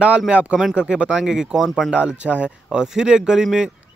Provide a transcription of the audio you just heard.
पंडाल में आप कमेंट करके बताएंगे कि कौन पंडाल अच्छा है। और फिर एक गली में।